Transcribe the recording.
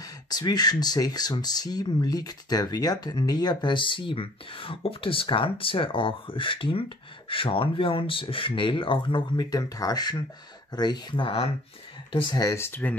Zwischen 6 und 7 liegt der Wert näher bei 7. Ob das Ganze auch stimmt, schauen wir uns schnell auch noch mit dem Taschenrechner an. Das heißt, wir